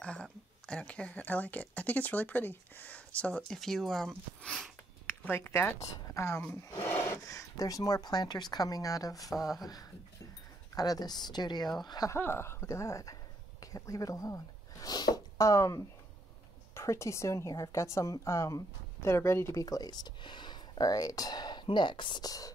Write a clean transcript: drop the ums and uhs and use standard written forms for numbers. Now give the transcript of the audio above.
I don't care. I like it. I think it's really pretty. So if you like that, there's more planters coming out of this studio. Haha, look at that. Can't leave it alone. Pretty soon here. I've got some that are ready to be glazed. All right, next.